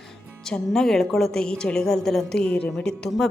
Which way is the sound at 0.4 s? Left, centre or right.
Centre.